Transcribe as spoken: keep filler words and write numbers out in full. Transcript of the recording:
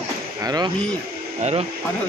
Aro? Mi. Aro? Aro.